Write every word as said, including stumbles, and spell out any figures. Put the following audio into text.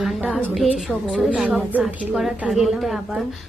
উঠে সংসারের সব কাজ করা, তার মধ্যে আবার।